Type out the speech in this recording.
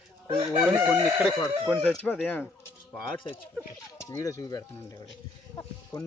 Only కొన్ని ఇక్కడే కొడతాం. కొన్ని చచ్చిపోతాయా? వాడు చచ్చిపోతాయి. వీడియో చూపెడతానండి. కొన్ని.